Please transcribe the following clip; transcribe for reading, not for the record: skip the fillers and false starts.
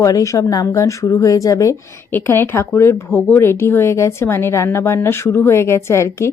পরে সব নামগান শুরু হয়ে যাবে। এখানে ঠাকুরের ভোগও রেডি হয়ে গেছে, মানে রান্না বান্না শুরু হয়ে গেছে আর কি।